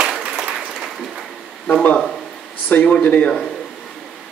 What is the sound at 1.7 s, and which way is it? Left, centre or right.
A man's voice, left.